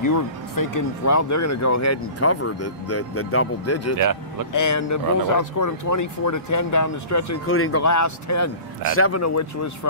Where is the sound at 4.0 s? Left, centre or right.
Right.